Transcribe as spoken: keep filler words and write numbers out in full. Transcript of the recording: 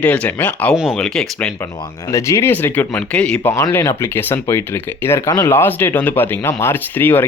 டீடைல்ஸையுமே அவங்க உங்களுக்கு எக்ஸ்பிளைன் பண்ணுவாங்க. அந்த ஜிடிஎஸ் ரெக்ரூட்மெண்ட்க்கு இப்போ ஆன்லைன் அப்ளிகேஷன் போயிட்டு இருக்கு. இதற்கான லாஸ்ட் டேட் வந்து பார்த்தீங்கன்னா மார்ச் த்ரீ வரைக்கும்.